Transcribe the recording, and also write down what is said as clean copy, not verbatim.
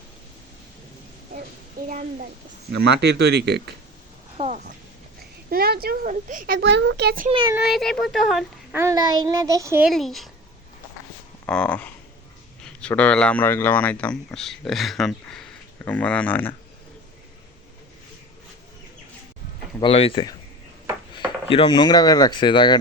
এরম বানাইছি। মাটির তৈরি কেক। হ না, যখন একবার হুকে ছিমেন হয়ে যাইব তখন আমরা এগুলা দিয়ে খেলি। ও, ছোটবেলা আমরা ওইগুলো বানাইতাম, আসলে এখন এরকম বানানো হয় না। ভালো হয়েছে। কিরম নোংরা করে রাখছে জায়গাটা।